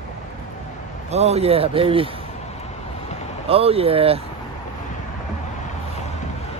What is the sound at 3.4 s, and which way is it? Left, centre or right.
Speech, centre.